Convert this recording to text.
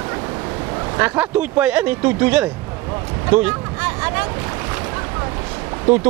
អាខ្លះទូចពេកអីនេះទូចទូចទេទូច អាហ្នឹង ទូច។